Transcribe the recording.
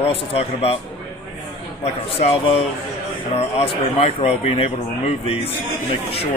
We're also talking about like our Salvo and our Osprey Micro being able to remove these to make it shorter.